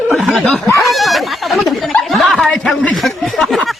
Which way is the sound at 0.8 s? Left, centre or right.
Centre.